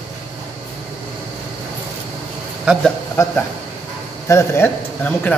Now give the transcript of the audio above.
هبدا افتح 3 رئات. أنا ممكن.